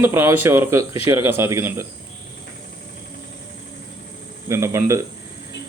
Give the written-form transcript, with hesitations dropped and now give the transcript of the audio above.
പ്രാവശ്യം അവർക്ക് കൃഷി ഇറക്കാൻ സാധിക്കുന്നുണ്ട്. ഇതുണ്ടോ, പണ്ട്.